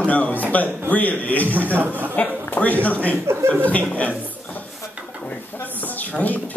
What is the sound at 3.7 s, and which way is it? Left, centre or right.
Speech, left.